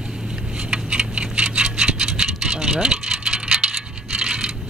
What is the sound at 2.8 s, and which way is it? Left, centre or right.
Coin, right.